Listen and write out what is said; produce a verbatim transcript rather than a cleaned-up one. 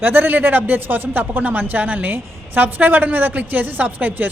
Weather related updates కోసం తప్పకుండా మన ఛానల్ని సబ్స్క్రైబ్ బటన్ మీద క్లిక్ చేసి సబ్స్క్రైబ్ చేసుకోండి.